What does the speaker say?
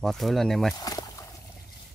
Bỏ túi lên em ơi.